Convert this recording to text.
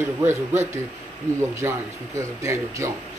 The resurrected New York Giants because of Daniel Jones.